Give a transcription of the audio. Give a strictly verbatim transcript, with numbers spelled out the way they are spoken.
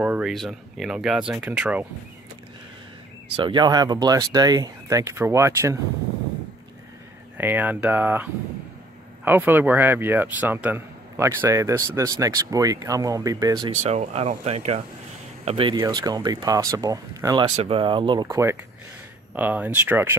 For a reason. You know, God's in control. So y'all have a blessed day. Thank you for watching. And uh, hopefully we'll have you up something. Like I say, this, this next week I'm gonna be busy, so I don't think uh, a video is gonna be possible unless of a little quick uh, instruction.